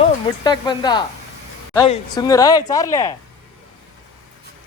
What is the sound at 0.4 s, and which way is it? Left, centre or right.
Speech, centre.